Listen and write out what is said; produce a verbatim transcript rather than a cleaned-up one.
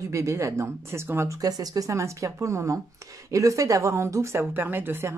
Du bébé là-dedans. C'est ce qu'on va, en tout cas, c'est ce que ça m'inspire pour le moment. Et le fait d'avoir en double, ça vous permet de faire